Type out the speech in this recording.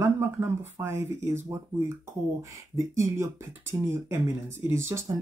Landmark number 5 is what we call the iliopectineal eminence. It is just an